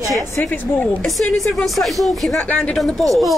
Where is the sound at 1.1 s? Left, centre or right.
Centre.